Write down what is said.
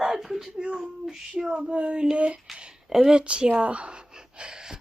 Kötü bir olmuş ya böyle. Evet ya.